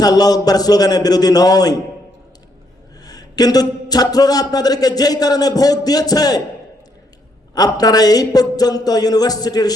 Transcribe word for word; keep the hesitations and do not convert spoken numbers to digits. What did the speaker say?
আল্লাহ আকবার স্লোগানের বিরোধী নয়, কিন্তু ছাত্ররা আপনাদেরকে যেই কারণে ভোট দিয়েছে, আপনারা এই পর্যন্ত ইউনিভার্সিটির।